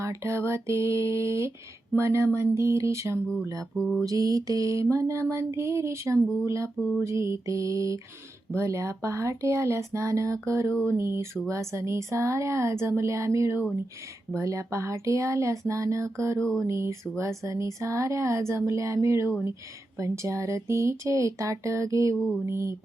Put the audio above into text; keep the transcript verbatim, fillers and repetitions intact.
आठवते. मन मंदिरी शंभूला पूजिते, मन मंदिरी शंभूला पूजिते. भल्या पहाटे आल्या स्नान करोनी, सुवासनी साऱ्या जमल्या मिळोनी. भल्या पहाटे आल्या स्नान करोनी, सुवासनी साऱ्या जमल्या मिळोनी. पंचारतीचे ताट घेऊनी.